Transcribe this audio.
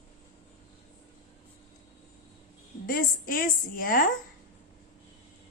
This is a